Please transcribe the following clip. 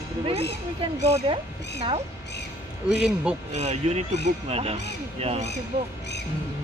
Do you think we can go there now? We can book. You need to book, madam. Yeah. We need to book.